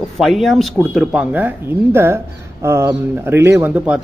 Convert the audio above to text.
5 arms கொடுத்துருப்பாங்க. இந்த relay வந்து.